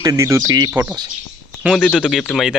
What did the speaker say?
દીધું હતું એ ફોટો છે. હું દીધું હતું ગિફ્ટમાં એ?